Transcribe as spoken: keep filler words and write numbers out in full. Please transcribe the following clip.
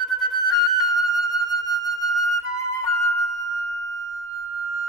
(no speech)